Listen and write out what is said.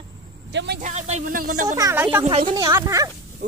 ចាំមិនថាឲ្យបីមិននឹង សួរថាឥឡូវចង់ត្រូវគ្នាអត់ហ៎?